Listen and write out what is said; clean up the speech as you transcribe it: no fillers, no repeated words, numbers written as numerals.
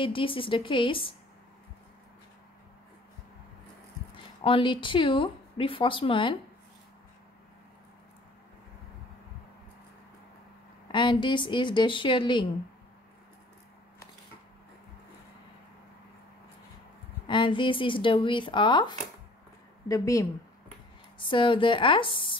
This is the case. Only two reinforcement, and this is the shearling, and this is the width of the beam. So the S